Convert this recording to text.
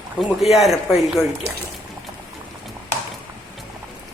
അപ്പം നമുക്ക് ഈ അരപ്പയിലേക്ക് ഒഴിക്കാം.